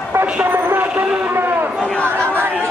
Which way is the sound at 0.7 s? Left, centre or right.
Right.